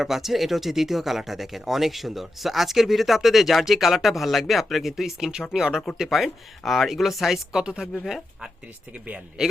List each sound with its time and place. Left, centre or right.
0.0 s speech: centre